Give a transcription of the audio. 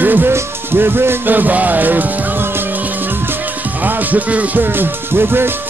We bring the vibe. Absolutely. We bring.